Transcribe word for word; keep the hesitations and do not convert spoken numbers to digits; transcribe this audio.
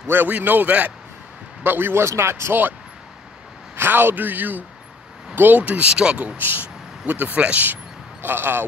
Well, we know that, but we was not taught how do you go through struggles with the flesh. Uh, uh,